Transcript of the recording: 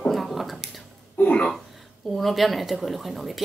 No, ho capito. 1. 1 ovviamente è quello che non mi piace.